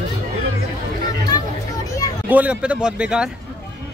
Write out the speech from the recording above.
गोलगप्पे तो बहुत बेकार।